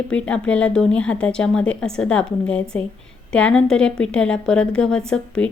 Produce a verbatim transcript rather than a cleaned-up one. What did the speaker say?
पीठ आपल्याला दोन्ही हाताच्या मध्ये असं दाबून घ्यायचं आहे. त्यानंतर या पिठाला परत गव्हाचं पीठ.